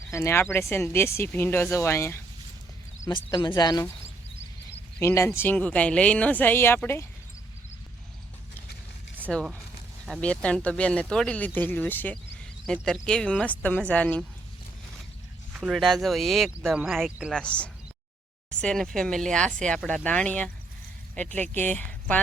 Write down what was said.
અને આપણે છે ને દેશી ભીંડો જોવો અહીંયા મસ્ત મજાનો. ભીંડાને શીંગું કાંઈ લઈ ન જઈએ આપણે. જો આ બે ત્રણ તો બેને તોડી લીધેલું છે, નહીંતર કેવી મસ્ત મજાની ફૂલડા જો એકદમ હાઈ ક્લાસ છે ને ફેમિલી. આ છે આપણા દાણિયા, એટલે કે.